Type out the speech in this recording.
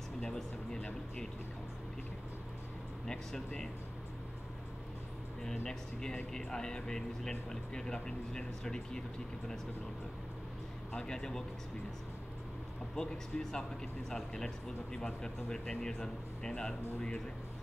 इसमें लेवल 7 या लेवल 8 लिखा हुआ है, ठीक है। नेक्स्ट चलते हैं। नेक्स्ट ये है कि I have a New Zealand qualification। अगर आपने न्यूजीलैंड में स्टडी की है तो ठीक है, वरना इसको इग्नोर कर दें। आगे आ जाए वर्क एक्सपीरियंस। अब वर्क एक्सपीरियंस आपका कितने साल का है? Let's suppose मैं अपनी बात करता हूँ, मेरे 10 years, 10 or more years है।